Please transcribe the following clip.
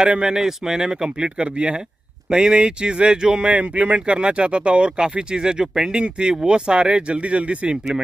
मैंने इस महीने में कंप्लीट कर दिए हैं। नई नई चीज़ें जो मैं इम्प्लीमेंट करना चाहता था और काफ़ी चीज़ें जो पेंडिंग थी वो सारे जल्दी जल्दी से इम्प्लीमेंट।